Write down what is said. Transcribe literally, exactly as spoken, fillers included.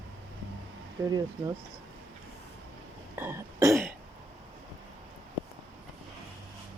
Görüyorsunuz.